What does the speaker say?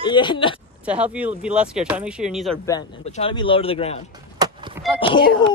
Yeah, no. To help you be less scared, try to make sure your knees are bent, but try to be low to the ground. Fuck you.